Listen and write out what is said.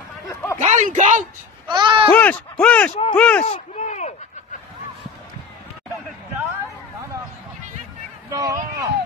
Got him, coach! Push, push, push!